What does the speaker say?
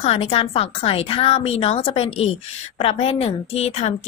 ค่ะในการฝากไข่ถ้ามีน้องจะเป็นอีกประเภทหนึ่งที่ทำ